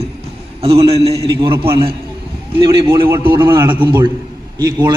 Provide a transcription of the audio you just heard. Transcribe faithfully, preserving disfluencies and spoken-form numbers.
അതുകൊണ്ട് തന്നെ എനിക്ക് ഉറപ്പാണ്, ഇന്നിവിടെ ഈ വോളിബോൾ ടൂർണമെൻറ്റ് നടക്കുമ്പോൾ ഈ കോളേജ്.